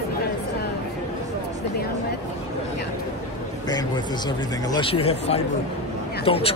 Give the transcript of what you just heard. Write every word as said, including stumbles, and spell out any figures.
Because of the bandwidth. Yeah. Bandwidth is everything. Unless you have fiber, Yeah. don't.